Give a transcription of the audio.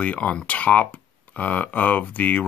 On top of the